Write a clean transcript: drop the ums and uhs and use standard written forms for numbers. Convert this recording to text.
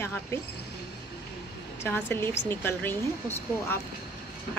यहाँ पे जहाँ से लीव्स निकल रही हैं उसको आप।